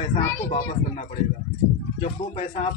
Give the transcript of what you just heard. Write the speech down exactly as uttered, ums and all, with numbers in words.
पैसा आपको वापस करना पड़ेगा। जब वो पैसा आप।